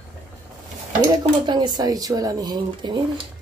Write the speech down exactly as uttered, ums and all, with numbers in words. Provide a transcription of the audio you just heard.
Mire cómo están esas habichuelas, mi gente, mire.